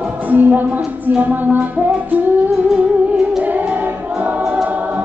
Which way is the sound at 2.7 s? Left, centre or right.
Centre.